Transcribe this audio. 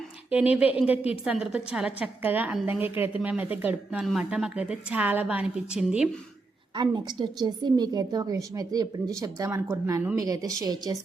Anyway ఇంకా kids అందరితో చాలా చక్కగా అందంగా ఇక్కడైతే మేమైతే గడుపుతున్నాం అనమాట. మాకైతే చాలా బాగా అనిపించింది. అండ్ నెక్స్ట్ వచ్చేసి మీకైతే ఒక విషయం అయితే ఎప్పటి నుంచో చెప్దాం అనుకుంటున్నాను, మీకైతే షేర్.